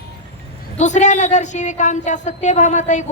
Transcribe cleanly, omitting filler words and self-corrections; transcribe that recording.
दुसऱ्या नगरसेविका आमच्या सत्यभामाताई.